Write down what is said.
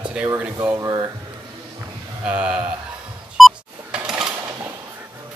Today we're going to go over.